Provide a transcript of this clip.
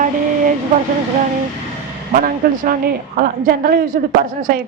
Daddy age persons కానీ, మన uncles కానీ, అలా general used persons.